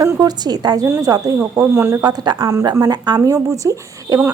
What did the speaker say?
করছি, তাই জন্য যতই হোক ওর মনের কথাটা আমরা মানে আমিও বুঝি এবং।